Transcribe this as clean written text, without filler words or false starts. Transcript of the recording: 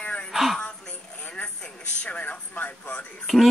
Hardly anything showing off my body. Can you